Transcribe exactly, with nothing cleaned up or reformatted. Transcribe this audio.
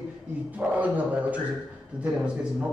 y, y no, para ocho, entonces tenemos que decir, no.